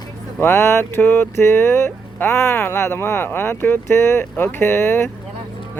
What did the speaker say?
One, two, three. လာသမား။ One, two, three. Okay.